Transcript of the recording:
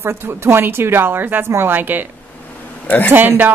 For $22. That's more like it. $10.